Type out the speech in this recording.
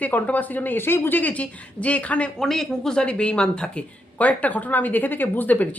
কন্ট্রোভার্সির জন্য এসেই বুঝে গেছি যে এখানে অনেক মুখোশধারী বেইমান থাকে। কয়েকটা ঘটনা আমি দেখে দেখে বুঝতে পেরেছি।